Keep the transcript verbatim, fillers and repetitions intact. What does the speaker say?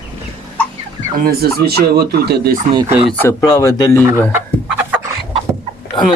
Вони зазвичай отут десь никаються, праве да ліве. А ну.